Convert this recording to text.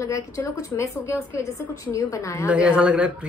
लग रहा है कि चलो कुछ मिस हो गया, उसकी वजह से कुछ न्यू बनाया गया। नहीं, ऐसा लग रहा है।